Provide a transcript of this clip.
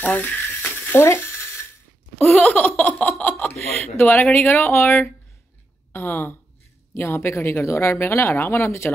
और दोबारा खड़ी करो और हाँ यहाँ पे खड़ी कर दो। और मेरे ख्याल आराम आराम से चलाओ।